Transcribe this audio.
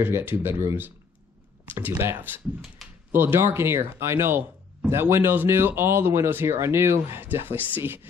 We got 2 bedrooms and 2 baths. A little dark in here, I know. That window's new. All the windows here are new. Definitely see.